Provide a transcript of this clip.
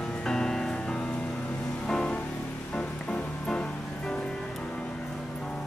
(no speech)